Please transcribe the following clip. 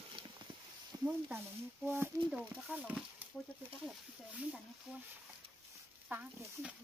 Muốn ta nó qua in đồ cho các lò, cô cho tôi các lò cái muốn ta nó qua. Ta kiểu.